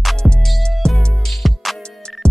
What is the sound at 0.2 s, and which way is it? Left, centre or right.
Music, centre.